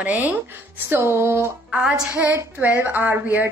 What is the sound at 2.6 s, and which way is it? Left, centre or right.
Speech, right.